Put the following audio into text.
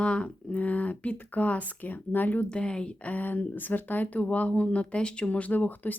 На підказки, на людей, звертайте увагу на те, що, можливо, хтось.